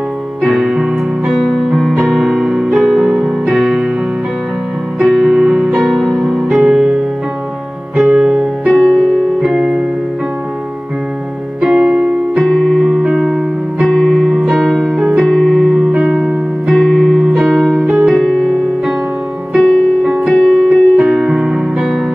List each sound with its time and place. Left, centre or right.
0.4 s music: centre
3.0 s music: centre
4.9 s music: centre
8.1 s music: centre
8.6 s music: centre
9.6 s music: right
11.6 s music: centre
12.4 s keyboard: centre
14.5 s music: centre
15.1 s keyboard: centre
17.4 s music: centre